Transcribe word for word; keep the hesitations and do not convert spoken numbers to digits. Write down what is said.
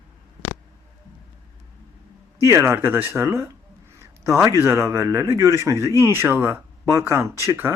Diğer arkadaşlarla daha güzel haberlerle görüşmek üzere. İnşallah bakan çıkar.